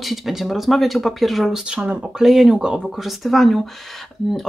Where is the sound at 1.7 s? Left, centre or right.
Centre.